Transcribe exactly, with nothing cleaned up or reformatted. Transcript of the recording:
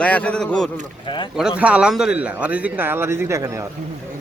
তাই আসে তো গুড, ওটা তো আলহামদুলিল্লাহ। আর রিজিক নাই, আল্লাহ রিজিক দেখেনি আর।